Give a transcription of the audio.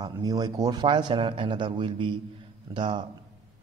MIUI core files, and another will be the